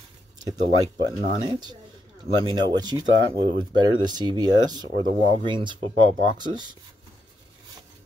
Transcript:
Hit the like button on it. Let me know what you thought. What was better, the CVS or the Walgreens football boxes?